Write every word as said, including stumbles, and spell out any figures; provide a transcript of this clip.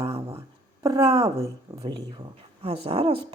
Правий вліво. А зараз